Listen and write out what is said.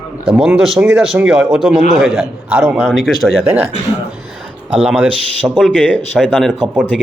তা মন্দ সঙ্গী যার সঙ্গী হয় ও তো মন্দ হয়ে যায়, আরও নিকৃষ্ট হয়ে যায়, তাই না? আল্লাহ আমাদের সকলকে শয়তানের খপ্পর থেকে।